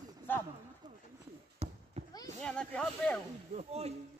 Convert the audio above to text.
Сам. Ні, нафіга бив? Ой.